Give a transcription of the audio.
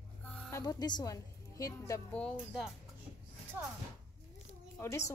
How about this one? Hit the ball duck. Top. Oh, this.